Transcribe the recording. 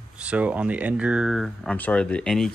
So on the Ender, I'm sorry, the